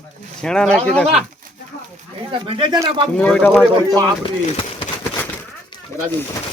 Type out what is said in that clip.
ছেঁড়া নাকি দেখো। তুমি ওইটা বাঁধো, ওইটা বাঁধো। রাজু।